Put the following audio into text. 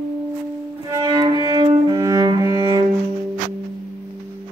(no speech)